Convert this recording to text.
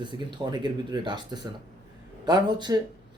কিন্তু অনেকের ভিতরে এটা আসতেছে না। কারণ হচ্ছে